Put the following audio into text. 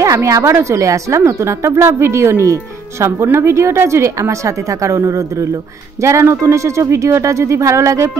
আমি আবারও চলে আসলাম নতুন একটা ব্লগ ভিডিও নিয়ে। সম্পূর্ণ ভিডিওটা জুড়ে আমার সাথে থাকার অনুরোধ রইল। যারা নতুন এসেছো, ভিডিওটা যদি ভালো লাগে।